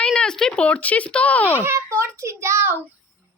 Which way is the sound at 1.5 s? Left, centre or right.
Right.